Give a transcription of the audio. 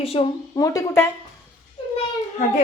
Issue मोठी कुठे आहे? हा, घे.